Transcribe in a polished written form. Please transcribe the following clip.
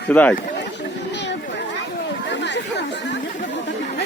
Сідай.